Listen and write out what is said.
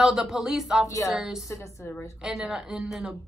No, the police officers took us to the race car. And then a